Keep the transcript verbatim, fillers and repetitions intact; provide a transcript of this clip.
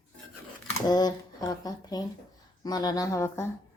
तर हवा का फ्रेंड, मला ना हवा का.